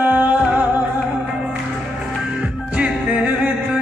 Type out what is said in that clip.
जिथे.